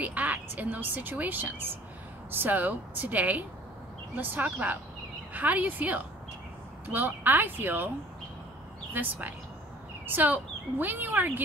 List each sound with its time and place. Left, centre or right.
0.0 s a woman's voice: right
8.9 s a woman's voice: right